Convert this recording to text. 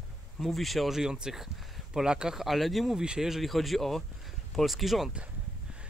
Mówi się o żyjących Polakach, ale nie mówi się, jeżeli chodzi o polski rząd.